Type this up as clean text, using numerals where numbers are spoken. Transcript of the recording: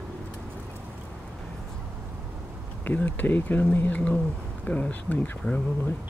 Get a take on these little goslings probably.